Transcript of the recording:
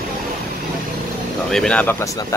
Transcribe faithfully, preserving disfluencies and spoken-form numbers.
So, may binabaklas lang tayo.